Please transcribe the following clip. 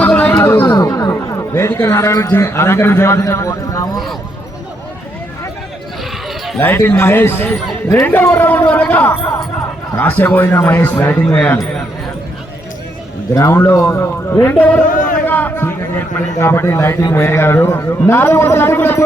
వేదికను అలంకరించవలసిందిగా కోరుతున్నాము. లైటింగ్ మహేష్. రెండవ రౌండ్ అనగా కాశబోయిన మహేష్ లైటింగ్ వేయాలి. గ్రౌండ్ లో రెండవ రౌండ్ అనగా చీకటి ఏర్పడింది కాబట్టి లైటింగ్ వేయగలరు. 400 అడుగుల.